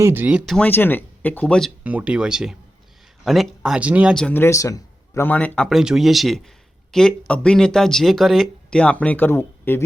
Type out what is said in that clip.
રીત હોય છે ને એ ખૂબ જ મોટી હોય છે. અને આજની આ જનરેશન પ્રમાણે આપણે જોઈએ છીએ કે અભિનેતા જે કરે તે આપણે કરવું એવી.